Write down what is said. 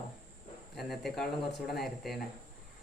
എന്നത്തെക്കാളും കുറച്ചുകൂടെ നേരത്തെയാണ്.